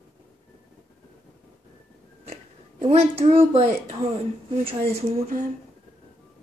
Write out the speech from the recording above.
It went through, but hold on. Let me try this one more time.